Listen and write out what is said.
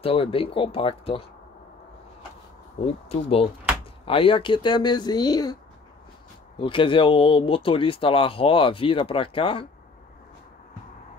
Então é bem compacto, ó. Muito bom. Aí aqui tem a mesinha. Quer dizer, o motorista lá vira pra cá.